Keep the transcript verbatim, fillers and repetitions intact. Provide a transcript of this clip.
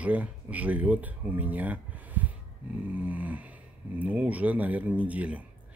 Уже живет у меня, ну, уже, наверное, неделю.